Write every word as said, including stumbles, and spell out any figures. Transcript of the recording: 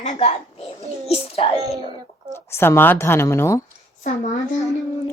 అనగా దేవుని ఇశ్రాయేలుకు సమాధానమును సమాధానమును.